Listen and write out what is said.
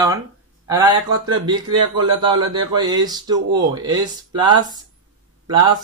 এরা একত্রে বিক্রিয়া করলে তাহলে দেখো H2O H plus plus.